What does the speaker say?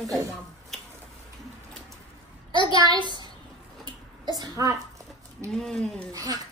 Okay, Mom. Oh, guys, it's hot.